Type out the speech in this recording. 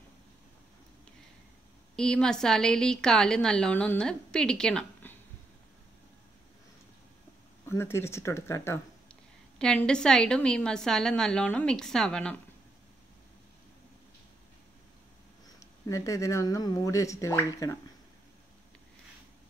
ഈ മസാലയിൽ ഈ കാല് നല്ലോണം ഒന്ന് പിടിക്കണം. ഒന്ന് തിരിച്ചിട്ട് കൊടുക്കാം കേട്ടോ. രണ്ട് സൈഡും ഈ മസാല നല്ലോണം മിക്സ് ആവണം. എന്നിട്ട് ഇതിനൊന്ന് മൂടി വെച്ചിട്ട് വേവിക്കണം.